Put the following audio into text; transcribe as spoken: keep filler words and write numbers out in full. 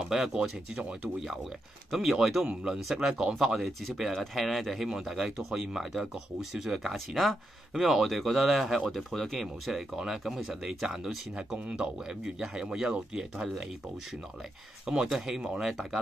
品嘅過程之中，我哋都會有嘅。咁而我哋都唔吝嗇咧，講翻我哋嘅知識俾大家聽咧，就希望大家亦都可以賣到一個好少少嘅價錢啦。咁因為我哋覺得咧，喺我哋鋪頭經營模式嚟講咧，咁其實你賺到錢係公道嘅。咁原因係因為一路啲嘢都係你保存落嚟。咁我亦都希望咧，大家。